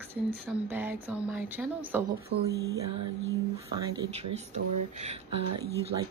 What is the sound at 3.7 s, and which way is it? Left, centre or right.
Speech, centre.